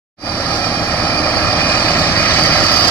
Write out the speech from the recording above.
(no speech)